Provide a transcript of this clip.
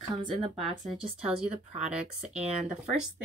Comes in the box and it just tells you the products. And the first